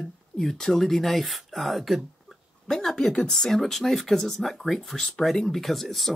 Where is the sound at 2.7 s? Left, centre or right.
Centre.